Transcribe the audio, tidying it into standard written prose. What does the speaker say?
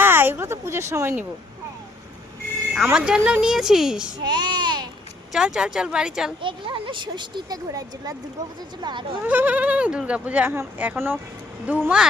হ্যাঁ, এগুলো তো পুজোর সময় নিব। আমার জন্য নিয়েছিস? হ্যাঁ। চল চল চল, বাড়ি চল। এগুলো হলো ষষ্ঠীতে ঘোরার জন্য, আর দুর্গাপূজার জন্য আরো। দুর্গা পূজা এখনো 2 মাস।